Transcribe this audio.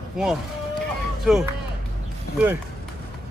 1, 2, 3.